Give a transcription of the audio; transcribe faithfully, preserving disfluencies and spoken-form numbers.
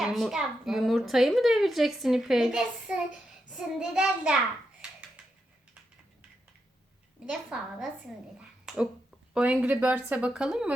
Yumu- yumurtayı mı devireceksin İpek? Bir de Cinderella. Bir de fare Cinderella. O, o Angry Birds'e bakalım mı?